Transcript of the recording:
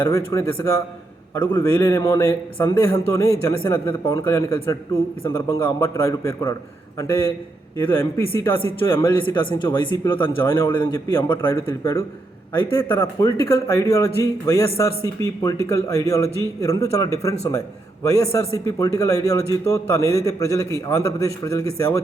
నెరవేర్చుకునే దిశగా అడుగులు వేయలేనేమో అనే సందేహంతోనే జనసేన అధినేత పవన్ కళ్యాణ్ కలిసినట్టు ఈ సందర్భంగా అంబటి రాయుడు పేర్కొన్నాడు. అంటే ఏదో ఎంపీ సీట్ ఆశించో ఎమ్మెల్యే సీట్ ఆశించో వైసీపీలో తను జాయిన్ అవ్వలేదని చెప్పి అంబటి రాయుడు తెలిపాడు. అయితే తన political ideology, YSRCP political ideology రెండు చాలా డిఫరెన్స్ ఉన్నాయి. వైఎస్ఆర్సీపీ పొలిటికల్ ఐడియాలజీతో తాను ఏదైతే ప్రజలకి, ఆంధ్రప్రదేశ్ ప్రజలకి సేవ